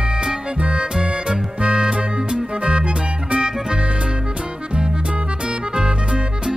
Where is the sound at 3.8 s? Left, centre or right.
Right.